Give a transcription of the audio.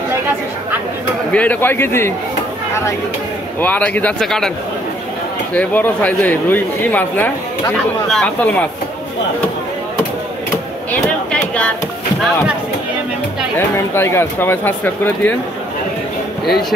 বিয়ে এটা কয় কেজি? ও 2.5 কেজি যাচ্ছে, কাটেন। সেই বড় সাইজে রুই ই মাছ না, কাতল মাছ। MM tiger, সবাই সাবস্ক্রাইব করে দিয়েন। এই।